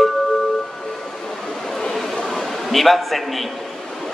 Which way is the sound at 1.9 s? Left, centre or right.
Centre.